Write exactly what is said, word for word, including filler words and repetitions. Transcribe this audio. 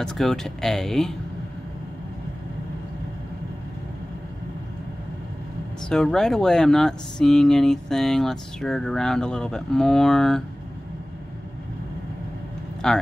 Let's go to A. So right away I'm not seeing anything. Let's stir it around a little bit more. All right.